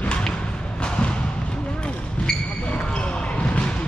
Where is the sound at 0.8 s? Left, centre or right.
Left.